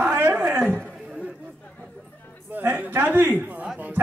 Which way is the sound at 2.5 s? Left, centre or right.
Right.